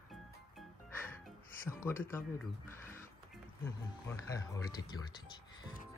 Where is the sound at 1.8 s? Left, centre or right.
Centre.